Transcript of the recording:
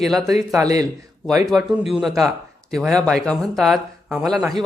गेला तरी चालेल, वाईट वाटून देऊ नका. तेव्हा या बायका म्हणतात, आम्हाला नाही.